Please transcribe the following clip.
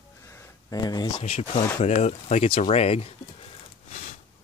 Anyways, I should probably put out, like it's a rag.